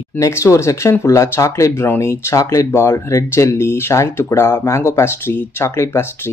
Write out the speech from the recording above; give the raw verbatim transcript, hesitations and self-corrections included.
Next ஒரு section ஃபுல்லாக chocolate brownie, chocolate ball, red jelly, Shahi tukda, mango pastry, chocolate pastry.